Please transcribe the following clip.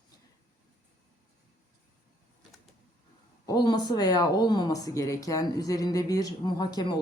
Olması veya olmaması gereken üzerinde bir muhakeme.